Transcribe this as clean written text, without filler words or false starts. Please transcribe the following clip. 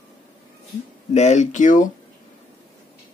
Del Q.